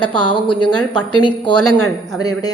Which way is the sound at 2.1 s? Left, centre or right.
Centre.